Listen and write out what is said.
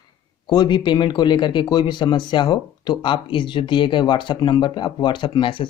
कोई भी पेमेंट को लेकर के कोई भी समस्या हो तो आप इस जो दिए गए व्हाट्सअप नंबर पे आप व्हाट्सअप मैसेज।